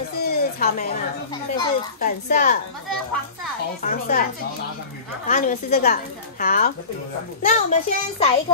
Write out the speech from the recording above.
是草莓嘛，这是粉色，我们是黄色，黄色，然后你们是这个，好，那我们先撒一颗。